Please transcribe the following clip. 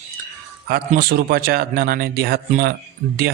आत्मस्वरूपाच्या अज्ञानाने.